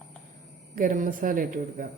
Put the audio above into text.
ഗരം മസാല ഇട്ട് കൊടുക്കാം.